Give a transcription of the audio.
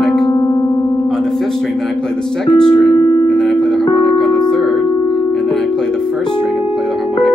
On the fifth string, then I play the second string, and then I play the harmonic on the third, and then I play the first string and play the harmonic.